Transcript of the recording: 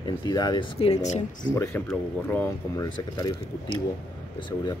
Entidades como, por ejemplo, Gogorrón, como el secretario ejecutivo de Seguridad.